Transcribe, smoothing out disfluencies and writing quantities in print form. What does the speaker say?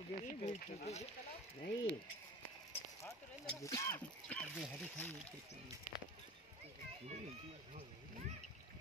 नहीं।